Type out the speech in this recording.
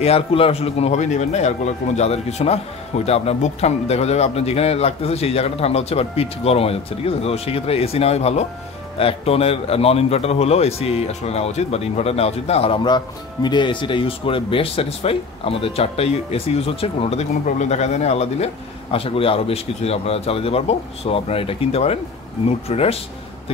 Air cooler আসলে কোনোভাবেই নেবেন না, এয়ার কুলার কোনো যাদের কিছু না, ওইটা আপনার বুক ঠান্ডা দেখা যাবে, আপনার যেখানে লাগতেছে সেই জায়গাটা ঠান্ডা হচ্ছে, বাট পিঠ গরম হয়ে যাচ্ছে, ঠিক আছে। তো সেক্ষেত্রে এসি নেওয়াই ভালো। 1 টনের নন ইনভার্টার হলেও এসি আসলে নেওয়া উচিত, বাট ইনভার্টার নেওয়া উচিত না। আর আমরা মিডিয়া এসিটা ইউজ করে বেশ স্যাটিসফাই, আমাদের 4টাই এসি ইউজ হচ্ছে, কোনোটাতে কোনো প্রবলেম দেখা দেয় না। আল্লাহ দিলে আশা করি আরও বেশ কিছু আপনারা চালাতে পারবো। সো আপনারা এটা কিনতে পারেন নূর ট্রেডার্স।